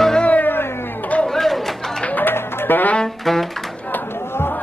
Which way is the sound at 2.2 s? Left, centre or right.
Left.